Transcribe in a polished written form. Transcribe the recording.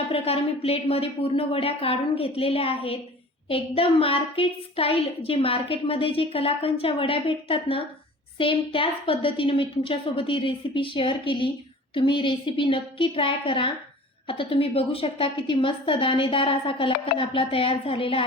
प्रकारे मी प्लेटमध्ये पूर्ण वड्या काढून घेतलेल्या आहेत. एकदम मार्केट स्टाईल, जे मार्केटमध्ये जे कलाकंदच्या वड्या भेटतात ना, सेम त्याच पद्धतीने मी तुमच्यासोबत ही रेसिपी शेअर केली. तुम्ही रेसिपी नक्की ट्राय करा. आता तुम्ही बघू शकता किती मस्त दाणेदार असा कलाकंद आपला तयार झालेला आहे.